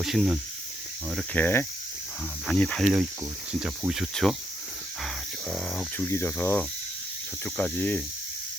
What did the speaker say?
멋있는 이렇게 많이 달려 있고 진짜 보기 좋죠. 쭉 줄기져서 저쪽까지.